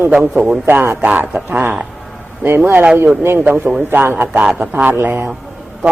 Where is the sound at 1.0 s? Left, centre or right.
Right.